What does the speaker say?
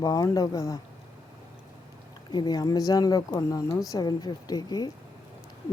బాగుండవు కదా. ఇది అమెజాన్లో కొన్నాను 750కి.